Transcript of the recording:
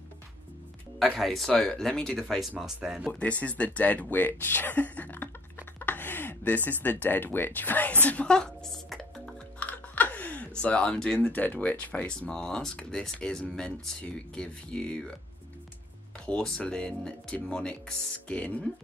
Okay, so let me do the face mask then. This is the Dead Witch. This is the Dead Witch face mask. So I'm doing the Dead Witch face mask. This is meant to give you porcelain demonic skin.